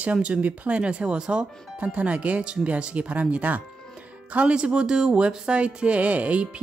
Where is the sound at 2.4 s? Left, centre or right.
Centre.